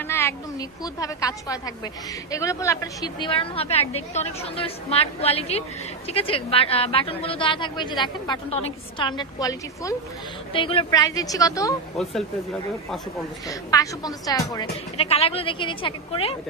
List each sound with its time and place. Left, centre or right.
0.0 s a woman's voice: centre
13.5 s a woman's voice: centre